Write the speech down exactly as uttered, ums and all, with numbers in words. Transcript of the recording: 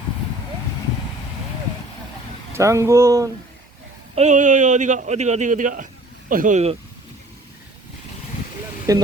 장군. 어휴, 어휴, 어디가, 어디가, 어디가, 어디가. 어휴, 어휴.